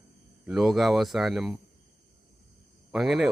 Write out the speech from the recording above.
ലോകാവസാനം, അങ്ങനെ.